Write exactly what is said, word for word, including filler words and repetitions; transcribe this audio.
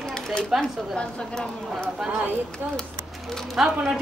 તો એ પાંચસો ગ્રામ. પાંચસો ગ્રામ. હા, એ તો. હા, પણ.